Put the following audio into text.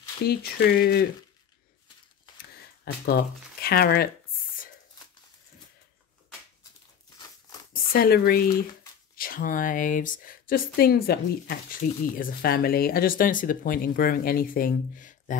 Beetroot. I've got carrots, celery, chives, just things that we actually eat as a family. I just don't see the point in growing anything that